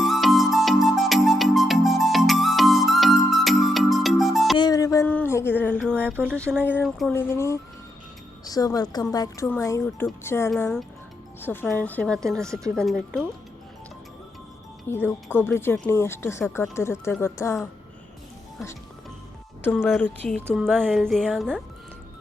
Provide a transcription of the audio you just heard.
Everyone, ಹೇಗಿದ್ರೆ ಎಲ್ಲರೂ? ಎಲ್ಲರೂ ಚೆನ್ನಾಗಿದ್ರೆ ಅಂದ್ಕೊಂಡಿದ್ದೀನಿ. So welcome back to my YouTube channel. So friends, ಇವತ್ತಿನ ರೆಸಿಪಿ ಬಂದುಬಿಟ್ಟು ಇದು ಕೊಬ್ಬರಿ ಚಟ್ನಿ. ಎಷ್ಟು ಸಖತ್ತಿರುತ್ತೆ ಗೊತ್ತಾ? ಅಷ್ಟು ತುಂಬ ರುಚಿ, ತುಂಬ ಹೆಲ್ದಿಯಾದ.